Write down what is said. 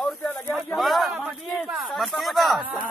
रुपया लगे। मटकी बा।